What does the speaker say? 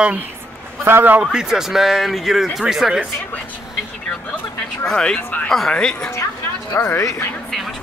$5 pizzas, man. You get it in 3 seconds. Sandwich and keep your little adventurer All right, all right, all right.